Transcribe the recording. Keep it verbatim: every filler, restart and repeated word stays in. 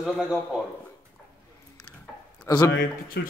Żadnego oporu. Że No i czuć.